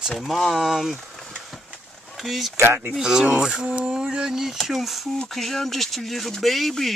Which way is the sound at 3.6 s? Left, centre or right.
Right.